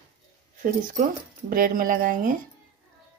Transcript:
फिर इसको ब्रेड में लगाएंगे।